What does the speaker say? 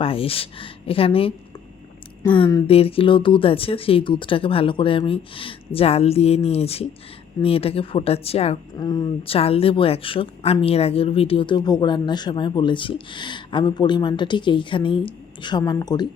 পায়েস। এখানে 1.5 কিলো দুধ আছে, সেই দুধটাকে ভালো করে আমি জাল দিয়ে নিয়েছি, নিয়ে এটাকে ফোটাচ্ছি। আর চাল দেবো 100। আমি এর আগের ভিডিওতেও ভোগ রান্নার সময় বলেছি, আমি পরিমাণটা ঠিক এইখানেই সমান করি।